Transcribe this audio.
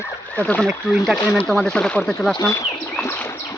ততক্ষণ একটু এন্টারটেনমেন্ট তোমাদের সাথে করতে চলে আসলাম।